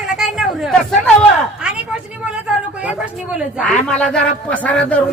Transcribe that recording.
काय नवर? तसं नव. अनेक वर्षनी बोलत जाऊ नको, एक वर्षनी बोलत जा. काय मला जरा पसारा धरून.